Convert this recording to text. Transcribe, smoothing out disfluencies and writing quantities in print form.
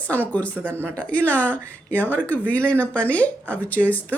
సమకూరుస్తుంది అనమాట. ఇలా ఎవరికి వీలైన పని అవి చేస్తూ.